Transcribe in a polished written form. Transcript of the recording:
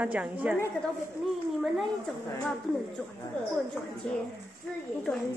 讲一下。那个都不，你们那一种的话不能转，不能转接，你转。